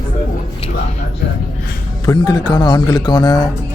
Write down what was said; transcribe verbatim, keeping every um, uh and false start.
பெண்களுக்கான, ஆண்களுக்கான.